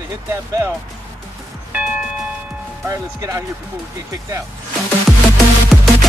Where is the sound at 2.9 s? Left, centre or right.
Centre.